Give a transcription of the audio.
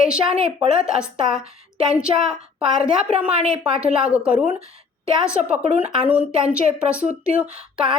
द्वेषाने पळत असता त्यांच्या पारध्याप्रमाणे पाठलाग करून त्यास पकडून आणून त्यांचे प्रसूत.